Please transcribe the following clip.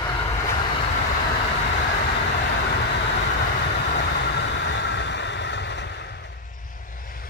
(no speech)